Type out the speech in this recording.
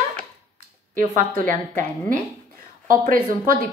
e ho fatto le antenne. Ho preso un po' di